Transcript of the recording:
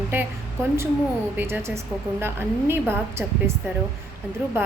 అంటే కొంచెము బేజారు చేసుకోకుండా అన్నీ బాగా చెప్పేస్తారు అందరూ.